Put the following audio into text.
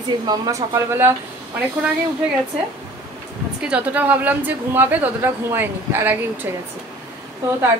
যে মাম্মা সকালবেলা অনেকক্ষণ আগে উঠে গেছে। আজকে যতটা ভাবলাম যে ঘুমাবে ততটা ঘুমায়নি, তার আগে উঠে গেছে। তো তার